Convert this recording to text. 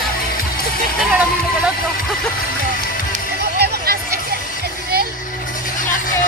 Este no es lo mismo que el otro. Es que el nivel.